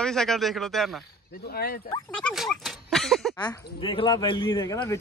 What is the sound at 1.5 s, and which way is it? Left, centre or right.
Speech, left.